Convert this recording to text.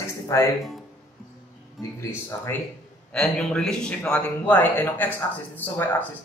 65 degrees, okay? And yung relationship ng ating y ay ng x-axis dito sa y-axis.